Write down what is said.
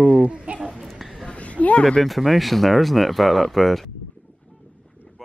Cool bit of information there, isn't it, about that bird?